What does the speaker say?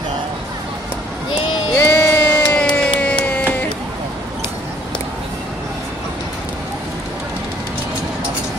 เย้